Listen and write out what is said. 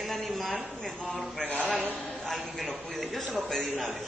El animal, mejor regálalo a alguien que lo cuide. Yo se lo pedí una vez.